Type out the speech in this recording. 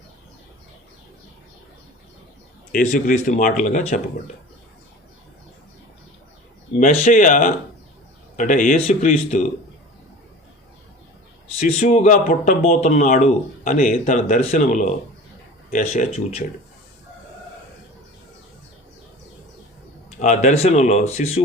యేసుక్రీస్తు మాటలుగా చెప్పబడ్డాయి. మెస్సయ్య అంటే యేసుక్రీస్తు శిశువుగా పుట్టబోతున్నాడు అని తన దర్శనంలో యెషయా చూచాడు. ఆ దర్శనంలో శిశువు.